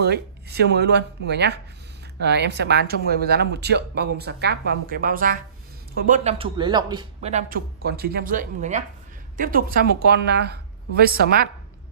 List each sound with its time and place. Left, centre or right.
0.0 s speech: right